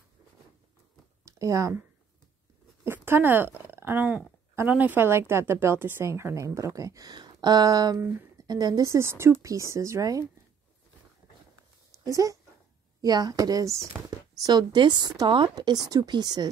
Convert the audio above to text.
Yeah. It kind of, I don't know if I like that the belt is saying her name, but okay. And then this is two pieces, right? Is it? Yeah, it is. So this top is two pieces.